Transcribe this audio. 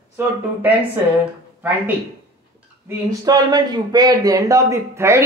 So 2 tens 20. The installment you pay at the end of the third